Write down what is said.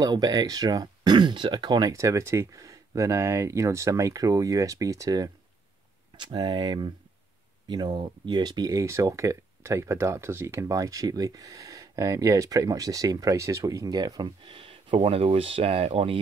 Little bit extra sort of connectivity than you know, just a micro USB to you know, USB-A socket type adapters that you can buy cheaply. Yeah, it's pretty much the same price as what you can get for one of those on.